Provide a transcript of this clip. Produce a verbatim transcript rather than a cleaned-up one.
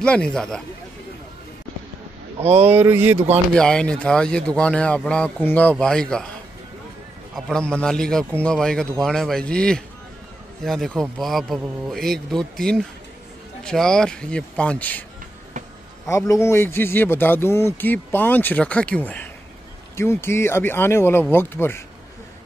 नहीं ज़्यादा। और ये दुकान भी आया नहीं था, ये दुकान है अपना कुंगा भाई का, अपना मनाली का कुंगा भाई का दुकान है भाई जी। यहाँ देखो बाप, एक दो तीन चार, ये पाँच। आप लोगों को एक चीज़ ये बता दूं कि पाँच रखा क्यों है, क्योंकि अभी आने वाला वक्त पर।